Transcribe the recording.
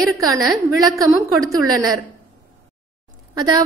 பெயருக்கான விளக்கமும் கொடுத்துள்ளனர். அதாவது.